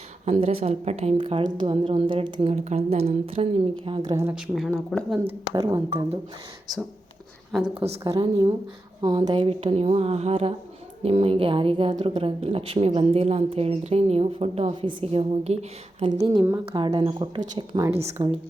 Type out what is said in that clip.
ಅಂದರೆ ಸ್ವಲ್ಪ ಟೈಮ್ ಕಳೆದು, ಅಂದರೆ ಒಂದೆರಡು ತಿಂಗಳು ಕಳೆದ ನಂತರ ನಿಮಗೆ ಆ ಗೃಹಲಕ್ಷ್ಮಿ ಹಣ ಕೂಡ ಬರುವಂಥದ್ದು. ಸೊ ಅದಕ್ಕೋಸ್ಕರ ನೀವು ದಯವಿಟ್ಟು ನೀವು ಆಹಾರ, ನಿಮಗೆ ಯಾರಿಗಾದರೂ ಗೃಹಲಕ್ಷ್ಮಿ ಬಂದಿಲ್ಲ ಅಂತ ಹೇಳಿದರೆ ನೀವು ಫುಡ್ ಆಫೀಸಿಗೆ ಹೋಗಿ ಅಲ್ಲಿ ನಿಮ್ಮ ಕಾರ್ಡನ್ನು ಕೊಟ್ಟು ಚೆಕ್ ಮಾಡಿಸ್ಕೊಳ್ಳಿ.